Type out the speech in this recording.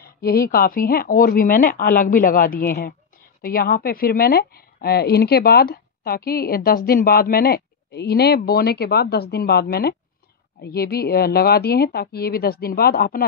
यही काफ़ी हैं, और भी मैंने अलग भी लगा दिए हैं। तो यहाँ पे फिर मैंने इनके बाद, ताकि 10 दिन बाद मैंने इन्हें बोने के बाद 10 दिन बाद मैंने ये भी लगा दिए हैं, ताकि ये भी 10 दिन बाद अपना।